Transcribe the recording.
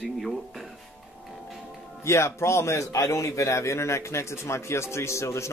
Your Earth. Yeah, problem is, I don't even have internet connected to my PS3, so there's no